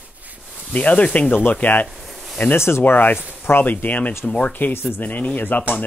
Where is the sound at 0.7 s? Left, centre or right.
Left.